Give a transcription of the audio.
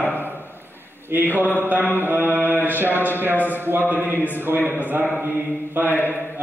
И хората там решават, че трябва с колата винаги да се ходи на пазар и това е.